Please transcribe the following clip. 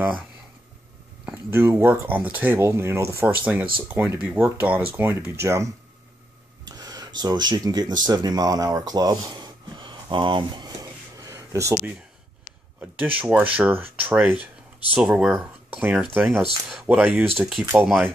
Do work on the table. You know, the first thing that's going to be worked on is going to be Jemm, so she can get in the 70 mile an hour club. This will be a dishwasher tray silverware cleaner thing. That's what I use to keep all my